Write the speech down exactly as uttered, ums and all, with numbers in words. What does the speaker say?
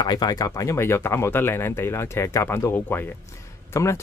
大塊夾板，因為又打磨得靚靚地啦，其實夾板都好貴嘅。咁咧。